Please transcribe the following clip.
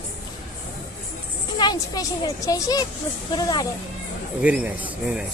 నా ఇన్స్పిరేషన్ వచ్చేసి గురుగారే. Very nice, very nice.